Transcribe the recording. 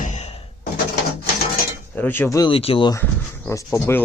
Короче, вилетіло, ось побило.